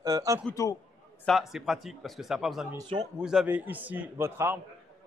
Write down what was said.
Un couteau, ça c'est pratique parce que ça n'a pas besoin de munitions. Vous avez ici votre arme.